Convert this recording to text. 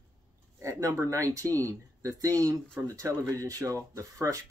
At number 19, the theme from the television show The Fresh